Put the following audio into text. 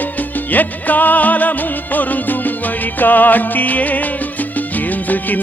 எக்காலமும் பொருந்தும் வழிகாட்டியே. ஏந்துகின்ற.